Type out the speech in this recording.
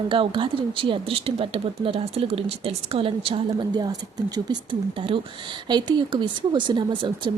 ఉగాది నుంచి అదృష్టం పట్టబోతున్న రాశుల గురించి తెలుసుకోవాలని చాలామంది ఆసక్తిని చూపిస్తూ ఉంటారు. అయితే ఈ యొక్క విశ్వవసునామ సంవత్సరం.